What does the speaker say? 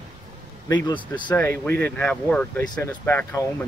Needless to say, we didn't have work. They sent us back home.